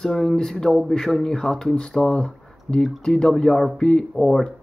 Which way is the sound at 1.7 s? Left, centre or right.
Centre.